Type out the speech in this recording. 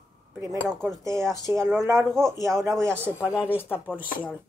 Primero corté así a lo largo y ahora voy a separar esta porción.